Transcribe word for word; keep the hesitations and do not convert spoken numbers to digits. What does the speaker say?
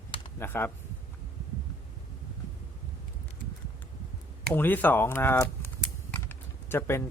นะครับ องค์ที่สองนะครับ จะเป็น